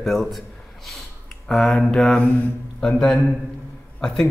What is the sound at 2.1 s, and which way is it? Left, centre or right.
Speech, left.